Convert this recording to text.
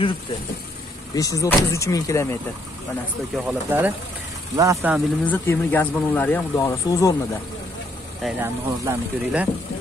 Yuribdi. 533 ming kilometr. Mana stoyka holatlari va avtomobilimizda temir gaz ballonlari ham xudo xohlasa o'z o'rnida. Taylarni holatlarini ko'ringlar.